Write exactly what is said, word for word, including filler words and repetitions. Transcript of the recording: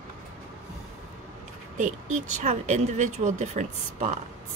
They each have individual different spots.